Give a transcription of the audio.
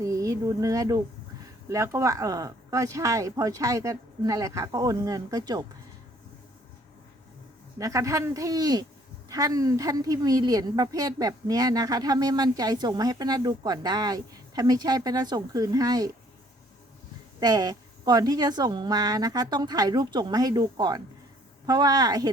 ดูเนื้อดู แล้วก็ว่า เออก็ใช่ พอใช่ก็นั่นแหละค่ะ ก็โอนเงินก็จบ นะคะ ท่านที่มีเหรียญประเภทแบบนี้นะคะ ถ้าไม่มั่นใจส่งมาให้ป้านาดูก่อนได้ ถ้าไม่ใช่ป้านาส่งคืนให้ แต่ก่อนที่จะส่งมานะคะ ต้องถ่ายรูปส่งมาให้ดูก่อน เพราะว่าเห็น